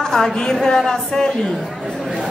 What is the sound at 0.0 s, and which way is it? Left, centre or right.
A woman's voice, centre.